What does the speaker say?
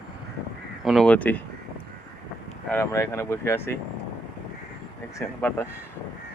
অনুভূতি। আর আমরা এখানে বসে আছি, দেখছেন বাতাস।